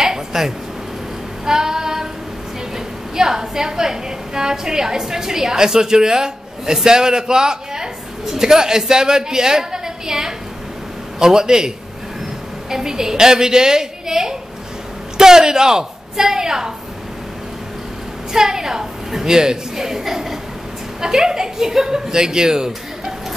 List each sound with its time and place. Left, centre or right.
0.0 s a sound: centre
1.4 s female singing: centre
3.2 s a woman's voice: centre
18.3 s a woman's voice: centre